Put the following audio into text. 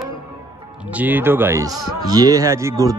जी तो गाइस ये है जी।